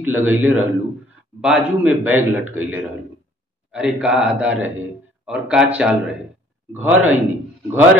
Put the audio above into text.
लगैले रहलू, बाजू में बैग लटकैले रहलू। अरे का अदा रहे और का चाल रहे। घर अइनी घर।